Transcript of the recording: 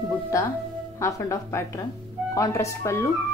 Butta, half and half pattern, contrast pallu.